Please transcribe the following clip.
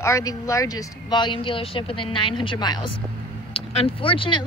Are the largest volume dealership within 900 miles. Unfortunately,